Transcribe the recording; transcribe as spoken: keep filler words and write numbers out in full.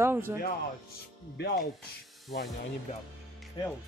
Да, уже? Бяч, бялч, Ваня, а не бялч. Эл.